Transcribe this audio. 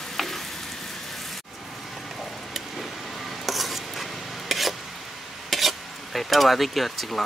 லைட்டாக வதக்கி அரைச்சிக்கலாம்.